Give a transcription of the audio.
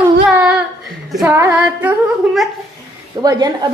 हुआ साथ में। तो भाईजान।